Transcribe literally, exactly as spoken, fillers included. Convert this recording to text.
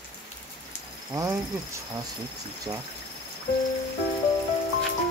아이고 자식 진짜.